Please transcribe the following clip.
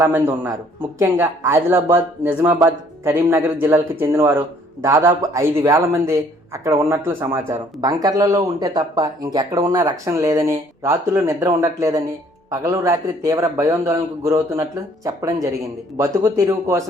మంది ఉన్నారు. ముఖ్యంగా ఆదిలాబాద్, నిజామాబాద్, కరీంనగర్ జిల్లాలకు చెందిన వారు దాదాపు 5,000 మంది అక్కడ ఉన్నట్లు సమాచారం. బంకర్లలో ఉంటే తప్ప ఇంకెక్కడ ఉన్నా రక్షణ లేదని, రాత్రులు నిద్ర ఉండట్లేదని, పగలు రాత్రి తీవ్ర భయాందోళనకు గురవుతున్నట్లు చెప్పడం జరిగింది. బతుకు తెరువు కోసం.